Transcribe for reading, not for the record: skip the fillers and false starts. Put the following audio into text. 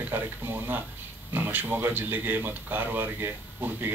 ಕಾರ್ಯಕ್ರಮವನ್ನು ನಮ್ಮ ಶಿವಮೊಗ್ಗ ಜಿಲ್ಲೆಗೆ ಮತ್ತು ಕಾರವಾರಿಗೆ, ಉಡುಪಿಗೆ.